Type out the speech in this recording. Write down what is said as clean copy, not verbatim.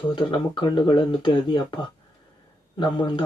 ಸ್ತೋತ್ರ. ನಮ್ಮ ಕಣ್ಣುಗಳನ್ನು ತೆರೆದಿಯಪ್ಪ. ನಮ್ಮೊಂದು.